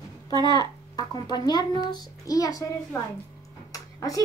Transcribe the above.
Para acompañarnos y hacer slime. Así.